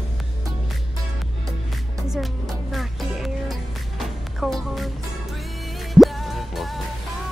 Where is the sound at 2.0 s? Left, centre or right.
Centre.